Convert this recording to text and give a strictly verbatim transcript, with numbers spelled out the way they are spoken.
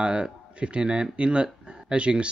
uh, fifteen amp inlet. As you can